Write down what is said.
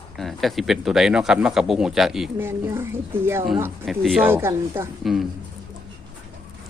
จักสิเป็นตัวใดเนาะครับเนาะกับบ่ฮู้จักอีก แม่นอยู่ให้ตีเอาเนาะ ให้ตีเอา ซอยกันจ้ะ อืม